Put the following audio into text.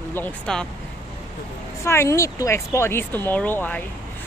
Long stuff. So I need to export this tomorrow. I.